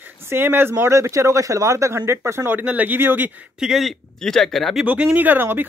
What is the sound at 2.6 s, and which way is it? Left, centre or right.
Speech, right.